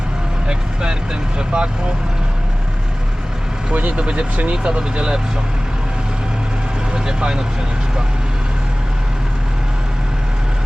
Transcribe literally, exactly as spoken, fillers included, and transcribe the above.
Ekspertem w rzepaku. Później to będzie pszenica, to będzie lepsza. Będzie fajna pszeniczka.